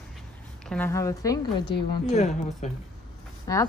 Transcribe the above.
Can I have a thing or do you want to? Yeah, have a thing.